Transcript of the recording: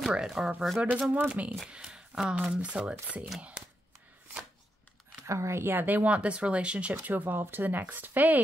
Over it, or Virgo doesn't want me. So let's see. All right, yeah, they want this relationship to evolve to the next phase.